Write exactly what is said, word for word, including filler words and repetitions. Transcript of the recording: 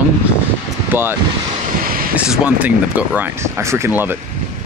But this is one thing they've got right. I freaking love it.